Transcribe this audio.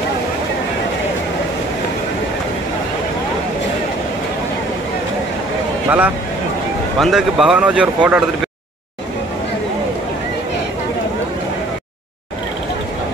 பாலா வந்ததுக்கு பகவான் வச்சு ஒரு ஃபோட்டோ எடுத்துட்டு.